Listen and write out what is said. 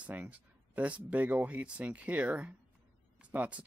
Things. This big old heatsink here, it's not such